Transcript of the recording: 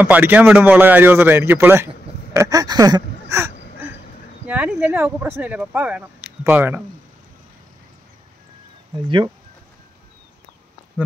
പഠിക്കാൻ വിടുമ്പോ ഉള്ള കാര്യം ഓർത്തിട്ടാ എനിക്കിപ്പോളെ. ഞാനില്ലല്ലോ, അവൾക്ക് പ്രശ്നമില്ല. പപ്പ വേണം. പപ്പ വേണം. അയ്യോ.